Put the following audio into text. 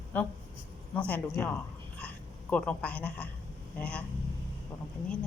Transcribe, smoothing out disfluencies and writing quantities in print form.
น้องแซนดูพี่ออค่ะ กดลงไปนะคะเห็นไหมคะ กดลงไปนิดนึง